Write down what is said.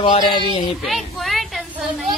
आ रहे हैं अभी यहीं पे। कोई टेंशन नहीं।